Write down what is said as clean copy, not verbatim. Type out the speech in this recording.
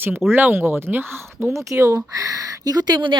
지금 올라온 거거든요. 아, 너무 귀여워. 이것 때문에.